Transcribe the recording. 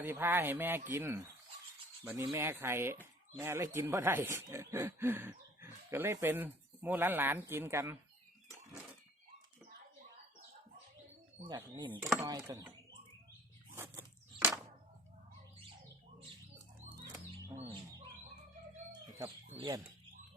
ที่พาให้แม่กิน บัดนี้แม่ไข่แม่เลยกินบ่ได้ ก็เลยเป็นหมูหลานๆกินกัน อยากนิ่มจักหน่อยจน นี่ครับทุเรียน